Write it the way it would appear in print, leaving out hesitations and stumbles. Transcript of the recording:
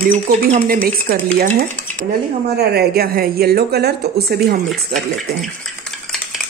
Blue को भी हमने मिक्स कर लिया है। फाइनली हमारा रह गया है येलो कलर, तो उसे भी हम मिक्स कर लेते हैं।